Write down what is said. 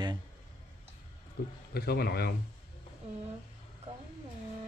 Có số bà nội không? Ừ, có mà.